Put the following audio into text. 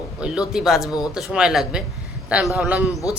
ওই লতি বাজবো, তো সময় লাগবে। তাই আমি ভাবলাম।